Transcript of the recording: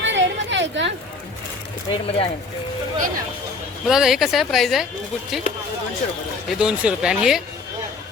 रेडमध्ये आहे का? रेडमध्ये आहे. मग दादा, हे कसं आहे प्राईज आहे मुकुटची? 200 रुपये. हे 200 रुपये. आणि हे?